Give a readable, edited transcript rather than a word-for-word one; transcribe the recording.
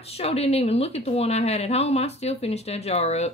Sure didn't even look at the one I had at home. I still finished that jar up.